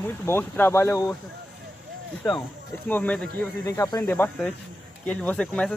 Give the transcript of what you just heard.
Muito bom que trabalha o osso. Então, esse movimento aqui vocês têm que aprender bastante. Que você começa.